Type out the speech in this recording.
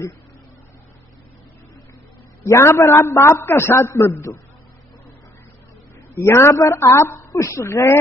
यहाँ पर आप बाप का साथ मत दो, यहाँ पर आप उस गैर।